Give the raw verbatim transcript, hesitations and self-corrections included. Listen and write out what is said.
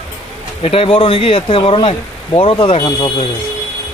এটাই বড় নাকি? এর থেকে বড় নয়? বড় তো দেখান সব থেকে।